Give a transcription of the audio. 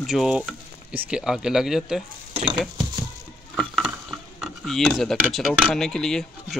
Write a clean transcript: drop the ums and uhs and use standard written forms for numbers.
जो इसके आगे लग जाता है, ठीक है। ये ज़्यादा कचरा उठाने के लिए जो।